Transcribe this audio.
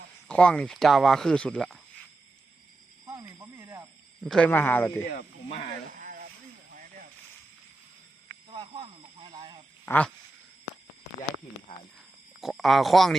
คลองนี่จาวาคือสุดละ ห้องนี้บ่มีเลยครับ มันเคยมาหาเหรอติ ผมมาหาแล้ว แต่ว่าห้องมันบอกหอยหลายครับ อ่ะ ย้ายถิ่นฐาน คลองนี่